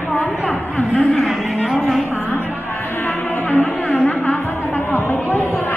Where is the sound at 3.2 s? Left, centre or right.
Left.